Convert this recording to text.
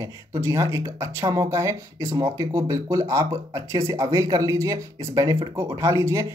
तो जी हाँ, एक अच्छा मौका है, इस मौके को बिल्कुल आप अच्छे से अवेल कर लीजिए, इस बेनिफिट को उठा लीजिए।